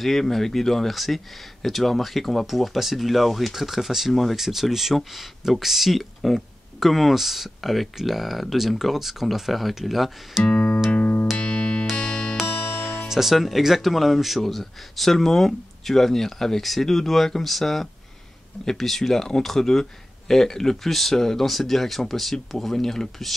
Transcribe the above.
Ré, mais avec les doigts inversés. Et tu vas remarquer qu'on va pouvoir passer du La au Ré très très facilement avec cette solution. Donc si on commence avec la deuxième corde, ce qu'on doit faire avec le La, ça sonne exactement la même chose. Seulement, tu vas venir avec ces deux doigts comme ça, et puis celui-là entre deux, et le plus dans cette direction possible pour venir le plus.